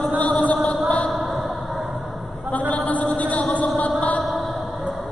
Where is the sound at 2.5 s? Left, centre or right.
Left.